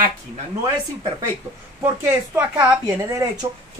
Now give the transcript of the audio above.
Máquina, no es imperfecto, porque esto acá viene derecho.